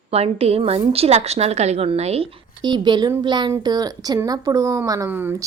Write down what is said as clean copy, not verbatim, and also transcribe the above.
వంటి మంచి లక్షణాలు కలిగి ఉన్నాయి. ఈ బెలూన్ ప్లాంట్ చిన్నప్పుడు మనం.